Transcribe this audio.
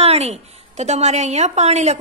પાણી. તો તમારે અહીંયા પાણી લખવાનું.